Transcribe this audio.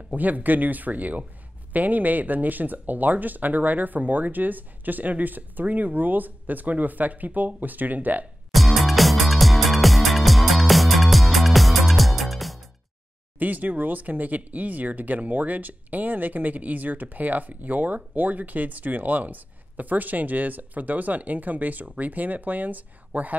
We have good news for you. Fannie Mae, the nation's largest underwriter for mortgages, just introduced three new rules that's going to affect people with student debt. These new rules can make it easier to get a mortgage, and they can make it easier to pay off your or your kids' student loans. The first change is for those on income-based repayment plans where